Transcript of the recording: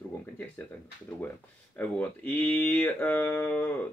другом контексте, это немножко другое. Вот. И